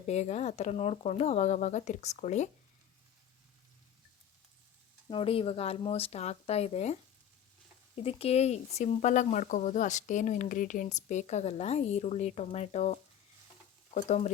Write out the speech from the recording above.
ಬೇಗ. ಆ ಥರ ನೋಡಿಕೊಂಡು ಅವಾಗವಾಗ ತಿರುಗಿಸ್ಕೊಳ್ಳಿ. ನೋಡಿ, ಇವಾಗ ಆಲ್ಮೋಸ್ಟ್ ಆಗ್ತಾಯಿದೆ. ಇದಕ್ಕೆ ಸಿಂಪಲಾಗಿ ಮಾಡ್ಕೋಬೋದು, ಅಷ್ಟೇನು ಇಂಗ್ರೀಡಿಯೆಂಟ್ಸ್ ಬೇಕಾಗಲ್ಲ. ಈರುಳ್ಳಿ, ಟೊಮೆಟೊ, ಕೊತ್ತಂಬರಿ.